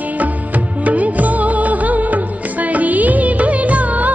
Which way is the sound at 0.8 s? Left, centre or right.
Right.